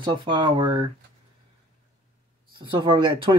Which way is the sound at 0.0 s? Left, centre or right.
Centre.